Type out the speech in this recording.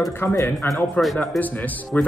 able to come in and operate that business without